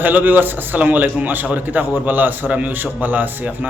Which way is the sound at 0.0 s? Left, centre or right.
Right.